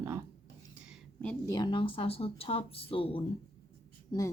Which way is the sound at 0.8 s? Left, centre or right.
Centre.